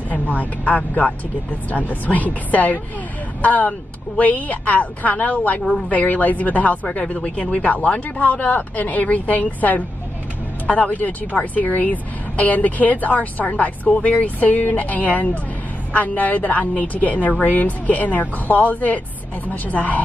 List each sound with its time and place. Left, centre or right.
0.1 s a woman's voice: left
5.6 s speech: centre
5.9 s a woman's voice: left